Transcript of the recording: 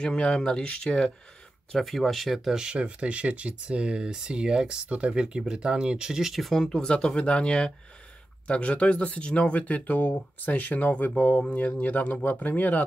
Ją miałem na liście, trafiła się też w tej sieci CEX tutaj w Wielkiej Brytanii. 30 funtów za to wydanie. Także to jest dosyć nowy tytuł, w sensie nowy, bo niedawno była premiera.